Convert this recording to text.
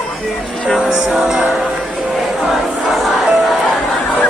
Çiçeğin.